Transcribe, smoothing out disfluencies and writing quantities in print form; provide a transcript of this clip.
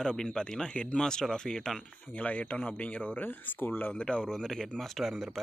அப்படின்னு பார்த்தீங்கன்னா head master of Eaton, ஓகேங்களா? ஈட்டன் அப்படிங்கிற ஒரு ஸ்கூலில் வந்துட்டு அவர் வந்துட்டு ஹெட் மாஸ்டராக இருந்திருப்பார்.